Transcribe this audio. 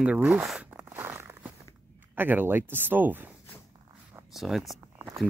The roof, I gotta light the stove. So it's